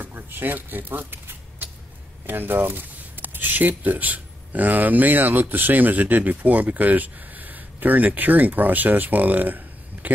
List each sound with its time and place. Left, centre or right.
0.0 s shuffling cards: right
2.2 s speech: right
10.0 s a sound: right